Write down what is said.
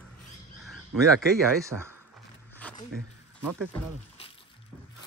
Mira aquella, esa. No te hace nada.